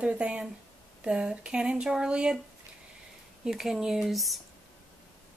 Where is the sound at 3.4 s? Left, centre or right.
Centre.